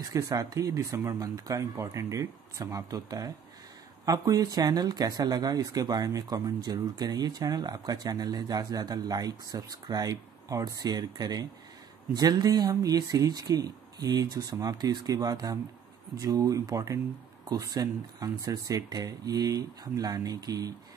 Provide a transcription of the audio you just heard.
इसके साथ ही दिसंबर मंथ का इम्पोर्टेंट डेट समाप्त होता है। आपको ये चैनल कैसा लगा इसके बारे में कमेंट जरूर करें। ये चैनल आपका चैनल है, ज़्यादा से ज़्यादा लाइक, सब्सक्राइब और शेयर करें। जल्दी हम ये सीरीज की ये जो समाप्त हुई इसके बाद हम जो important question answer set है ये हम लाने की।